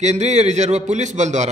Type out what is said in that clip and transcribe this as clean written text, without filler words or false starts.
केंद्रीय reserve police बल द्वारा।